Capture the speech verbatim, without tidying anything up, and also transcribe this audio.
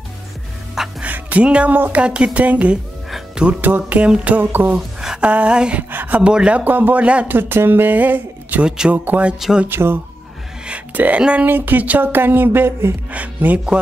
Tinga moka kitenge tutoke mtoko, ai boda kwa boda tutembee chocho kwa chocho, tena nikichoka ni bebe mikwa.